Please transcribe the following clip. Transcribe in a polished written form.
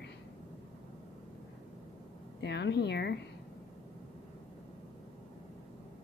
Down here.